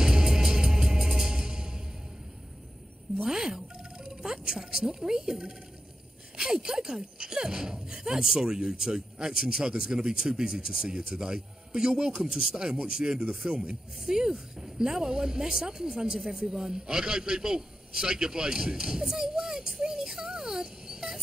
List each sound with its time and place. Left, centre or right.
0.0 s music: centre
3.3 s music: centre
6.3 s speech: centre
19.8 s a sound: centre